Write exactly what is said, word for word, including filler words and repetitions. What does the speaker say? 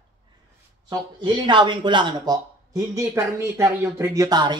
So, lilinawin ko lang ano po, hindi per meter yung tributary.